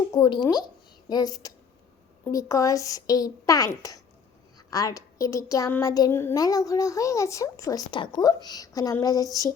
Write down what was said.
করিনি, just because এই pant. আর এদিকে আমাদের মেলা ঘোরা হয়ে গেছে ফার্স্ট ঠাকুর। এখন আমরা যাচ্ছি।